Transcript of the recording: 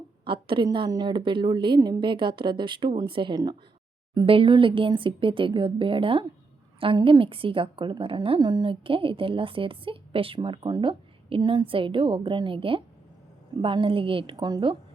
10ರಿಂದ 12 ಬೆಳ್ಳುಳ್ಳಿ, ನಿಂಬೆ ಗಾತ್ರದಷ್ಟು ಹುಣಸೆಹಣ್ಣು. ಬೆಳ್ಳುಳ್ಳಿಗೇನು ಸಿಪ್ಪೆ ತೆಗೆಯೋದು ಬೇಡ, ಹಂಗೆ ಮಿಕ್ಸಿಗೆ ಹಾಕ್ಕೊಂಡು ಬರೋಣ. ನುಣ್ಣಕ್ಕೆ ಇದೆಲ್ಲ ಸೇರಿಸಿ ಪೇಸ್ಟ್ ಮಾಡಿಕೊಂಡು ಇನ್ನೊಂದು ಸೈಡು ಒಗ್ಗರಣೆಗೆ ಬಾಣಲಿಗೆ ಇಟ್ಕೊಂಡು.